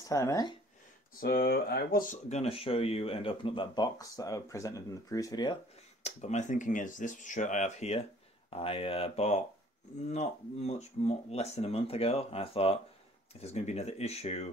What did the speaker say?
Time, eh? So I was going to show you and open up that box that I presented in the previous video, but my thinking is this shirt I have here, I bought not much more, less than a month ago. I thought if there's going to be another issue